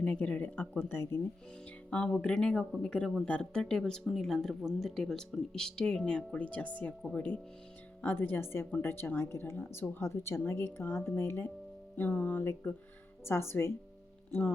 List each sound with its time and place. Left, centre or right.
0.0 s speech: centre
7.0 s speech: centre
8.0 s a woman's voice: left